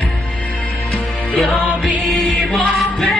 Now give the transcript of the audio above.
Yo vivo.